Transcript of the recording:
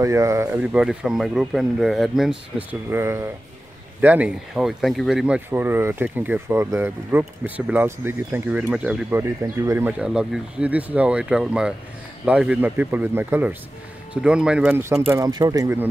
Yeah, everybody from my group and admins, Mr. Danny, oh, thank you very much for taking care for the group. Mr. Bilal Siddiqui, thank you very much, everybody. Thank you very much. I love you. See, this is how I travel my life with my people, with my colors. So don't mind when sometimes I'm shouting with my